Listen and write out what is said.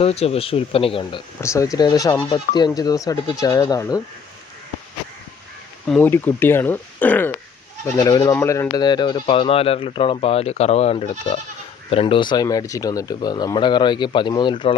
പ്രസവിച്ച പശു വിൽപ്പനയ്ക്കുണ്ട്. പ്രസവിച്ചിട്ട് ഏകദേശം 55 ദിവസം അടുപ്പിച്ചായതാണ്. മൂരിക്കുട്ടിയാണ്. ഇപ്പം നിലവിൽ നമ്മൾ 2 നേരം ഒരു 14.5 ലിറ്ററോളം പാല് കറവ കണ്ടെടുക്കുക. ഇപ്പോൾ 2 ദിവസമായി മേടിച്ചിട്ട് വന്നിട്ട് ഇപ്പോൾ നമ്മുടെ കറവയ്ക്ക് 13 ലിറ്ററോളം.